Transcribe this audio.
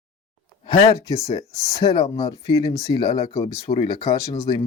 Herkese selamlar. Fiilimsi ile alakalı bir soruyla karşınızdayım.